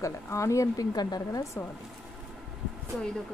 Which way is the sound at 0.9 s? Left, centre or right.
Left.